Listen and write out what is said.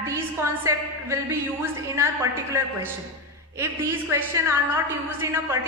These concepts will be used in a particular question. If these questions are not used in a particular